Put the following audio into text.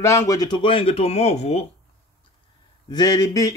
Language to going to move, they'll be.